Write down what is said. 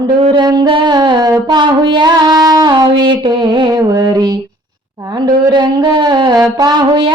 पांडुरंग पाहुया विटेवरी, पांडुरंग पाहुया.